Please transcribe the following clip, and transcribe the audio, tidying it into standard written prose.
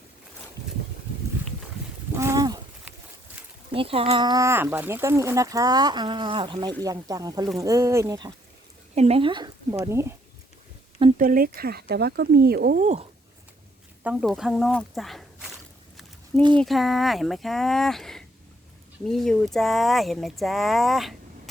อ้าว นี่ค่ะบ่อนี้ก็มีนะคะอ้าวทำไมเอียงจังพะลุงเอ้ยนี่ค่ะ เห็นไหมคะบ่อนี้ มันตัวเล็กค่ะ แต่ว่าก็มีโอ้ ต้องดูข้างนอกจ้ะ นี่ค่ะ เห็นไหมคะ มีอยู่จ้า เห็นไหมจ้า